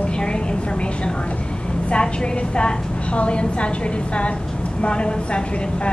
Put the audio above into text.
Carrying information on saturated fat, polyunsaturated fat, monounsaturated fat,